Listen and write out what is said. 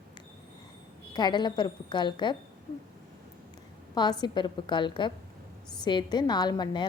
கடலைப்பருப்பு 1/4 கப், பாசிப்பருப்பு 1/4 கப் சேர்த்து 4 மணி நேரம்.